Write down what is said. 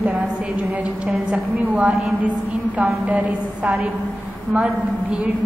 तरह से जो है ज़ख्मी हुआ। In this encounter, इस सारी मुठभेड़।